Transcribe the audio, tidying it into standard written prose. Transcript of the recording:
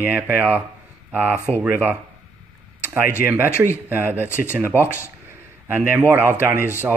Amp hour Fullriver AGM battery that sits in the box. And then what I've done is